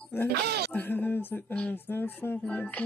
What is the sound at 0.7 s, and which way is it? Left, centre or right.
Speech, left.